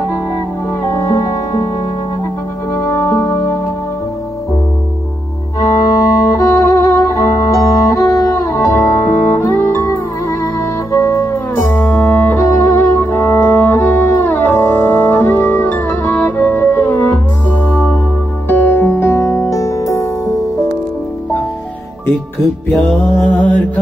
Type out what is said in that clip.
एक प्यार।